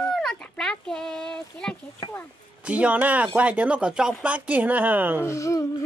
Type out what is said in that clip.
Tsis yog na, kuv hais tias noj kom tsau plab kiag na.